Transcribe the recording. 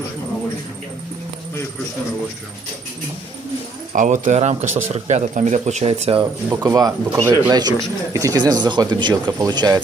Ми їх вручну нарощуємо. А от рамка 145, там іде, виходить, боковий плечик, і тільки знизу заходить бджілка, виходить.